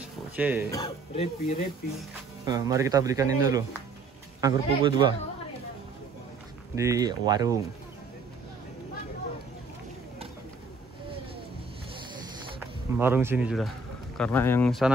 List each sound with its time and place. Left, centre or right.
0.0 s a sound: centre
0.7 s speech: centre
2.4 s speech: centre
6.7 s speech: centre
12.9 s speech: centre